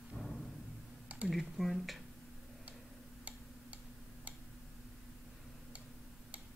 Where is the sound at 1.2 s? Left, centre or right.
Centre.